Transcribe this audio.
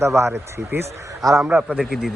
বাহারের three piece. আর আমরা আপনাদেরকে দিয়ে।